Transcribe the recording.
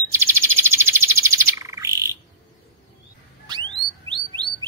(no speech)